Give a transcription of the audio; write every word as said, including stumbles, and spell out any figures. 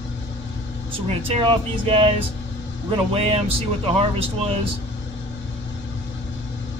So we're gonna tear off these guys. We're gonna weigh them, see what the harvest was.